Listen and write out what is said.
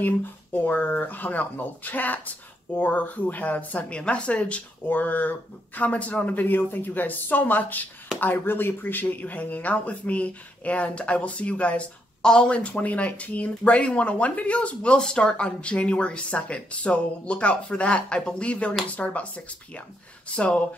Or hung out in the chat, or who have sent me a message or commented on a video. Thank you guys so much. I really appreciate you hanging out with me, and I will see you guys all in 2019. Writing 101 videos will start on January 2nd, so look out for that. I believe they're going to start about 6 p.m. So